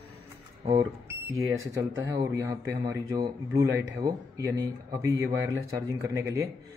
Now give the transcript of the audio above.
और ये ऐसे चलता है। और यहाँ पे हमारी जो ब्लू लाइट है वो, यानी अभी ये वायरलेस चार्जिंग करने के लिए।